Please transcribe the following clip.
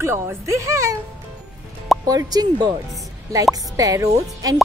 Claws they have. Perching birds like sparrows and